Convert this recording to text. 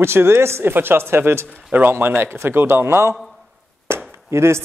Which it is if I just have it around my neck. If I go down now, it is.